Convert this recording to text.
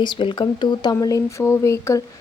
Welcome to Tamil Info Vehicle.